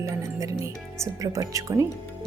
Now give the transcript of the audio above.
అందరినీ శుభ్రపరచుకొని.